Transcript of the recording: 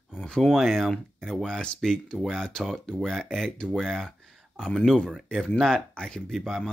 Who I am and the way I speak, the way I talk, the way I act, the way I maneuver. If not, I can be by